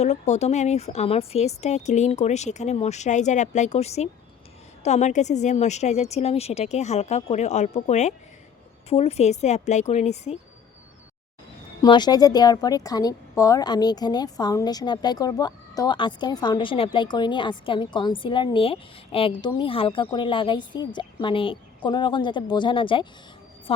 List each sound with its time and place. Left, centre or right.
0.0 s a woman's voice: left
11.8 s a woman's voice: centre